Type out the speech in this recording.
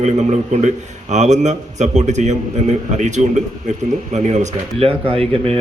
നമ്മളെ കൊണ്ട് ആവുന്ന സപ്പോർട്ട് ചെയ്യാം എന്ന് അറിയിച്ചുകൊണ്ട് നിർത്തുന്നു. നന്ദി, നമസ്കാരം. ജില്ലാ കായിക.